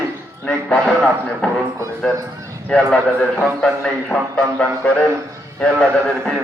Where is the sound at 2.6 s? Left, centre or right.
Centre.